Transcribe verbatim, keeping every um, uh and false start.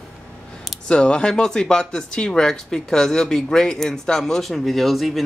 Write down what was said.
So I mostly bought this T-Rex because it'll be great in stop motion videos, even